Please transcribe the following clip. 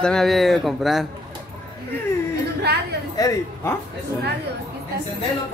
También había ido a comprar. Es un radio. Eddie. ¿Ah? Es un radio, aquí está.